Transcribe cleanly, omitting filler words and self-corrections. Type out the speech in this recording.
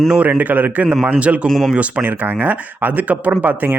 இன்னும் 2 கலருக்கு இந்த மஞ்சள் குங்குமம் யூஸ் பண்ணியிருக்காங்க. அதுக்கப்புறம் பார்த்தீங்கன்னா.